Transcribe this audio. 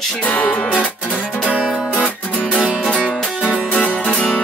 Contigo.